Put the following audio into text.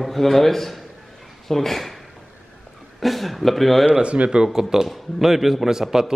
Recoger de una vez. Solo que la primavera ahora sí me pegó con todo. No me pienso poner zapatos.